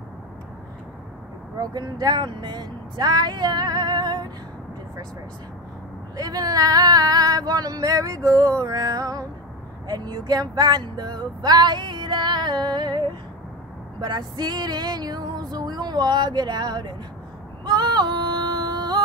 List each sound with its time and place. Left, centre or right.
1.6 s music: right
6.1 s female singing: right
8.6 s music: right
17.6 s female singing: right